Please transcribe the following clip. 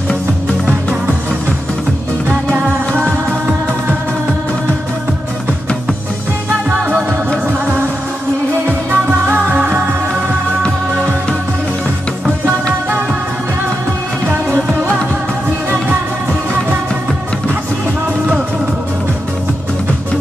진아야, 진아야, 내가 너를 사랑했나봐. 어쩌다가 운명이라도 좋아. 진아야, 진아야, 다시 한번 보고.